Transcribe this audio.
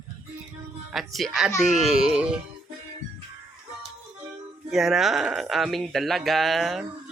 At si Ade. Yan na ang aming dalaga.